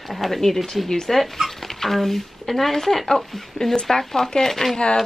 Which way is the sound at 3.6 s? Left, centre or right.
Left.